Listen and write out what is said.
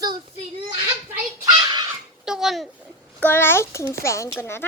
สุศิลาใจแค่ ทุกคนกดไลค์ถึงแสนก่อนนะ